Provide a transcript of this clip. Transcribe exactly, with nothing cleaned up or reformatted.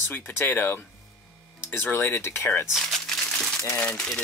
Sweet potato is related to carrots, and it